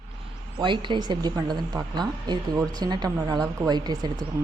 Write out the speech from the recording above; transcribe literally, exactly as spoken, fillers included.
White rice எப்படி பண்ணுறதுன்னு பார்க்கலாம். இதுக்கு ஒரு சின்ன டம்ளர் அளவுக்கு ஒயிட் ரைஸ் எடுத்துக்கோங்க.